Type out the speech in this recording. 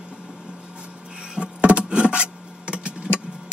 (no speech)